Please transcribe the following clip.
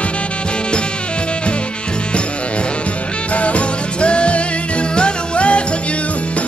I wanna turn and run away from you.